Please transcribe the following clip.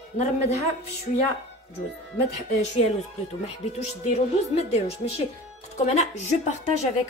نرمدها في شوية جوز، شوية لوز plutôt. ما حبيتوش ديروا لوز ما ديروش، ماشي قلت لكم أنا je partage avec.